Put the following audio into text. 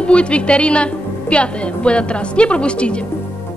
Будет викторина пятая в этот раз. Не пропустите.